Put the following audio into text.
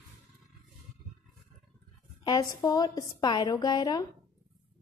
S for Spirogyra.